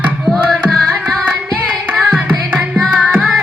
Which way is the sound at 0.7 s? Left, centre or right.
Centre.